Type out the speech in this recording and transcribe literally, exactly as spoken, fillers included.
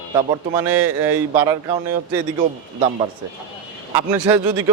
তা বর্তমানে এই বাড়ার কারণে হচ্ছে এদিকেও দাম বাড়ছে। আপনার সাথে যদি কেউ